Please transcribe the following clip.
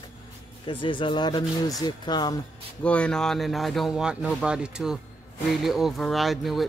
Because there's a lot of music going on, and I don't want nobody to really override me with.